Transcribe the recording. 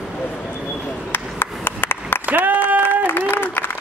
Jai Hind.